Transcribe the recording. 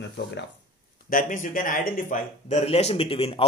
Flow graph. That means you can identify the relation between